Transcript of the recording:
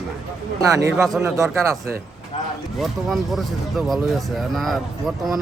না, নির্বাচনের দরকার আছে। বর্তমান পরিস্থিতি তো ভালোই আছে না বর্তমানে।